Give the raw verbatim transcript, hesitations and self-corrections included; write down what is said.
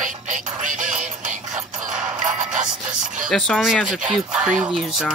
This only has a few previews on.